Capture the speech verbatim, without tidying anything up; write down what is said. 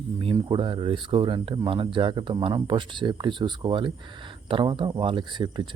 మేము కూడా రెస్క్యూర్ అంటే మన జాగ్రత్త, మనం ఫస్ట్ సేఫ్టీ చూసుకోవాలి, తర్వాత వాళ్ళకి సేఫ్టీ.